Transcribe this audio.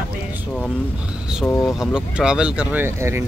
सो हम लोग ट्रैवल कर रहे हैं एयर।